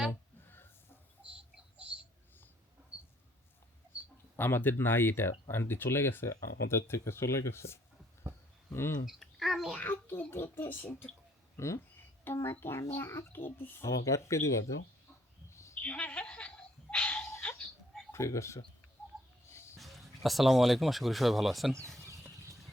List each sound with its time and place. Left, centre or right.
0.1 s a sound: left
1.2 s bird: right
4.4 s speech: left
9.0 s speech: centre
9.7 s a child's voice: left
11.5 s speech: left
12.2 s speech: left
13.8 s speech: left
15.4 s a sound: left
15.8 s a sound: left
18.1 s speech: left
19.8 s speech: centre